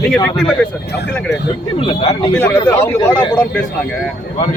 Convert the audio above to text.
நீங்க விக்டிமா பேசாதீங்க. அப்படிலாம் கிடையாது. விக்டிம் இல்ல சார், நீங்க அப்படிலாம் கிடையாது. அவங்க வாடா போடான்னு பேசுனாங்க.